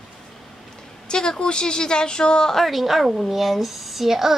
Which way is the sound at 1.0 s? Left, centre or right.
Centre.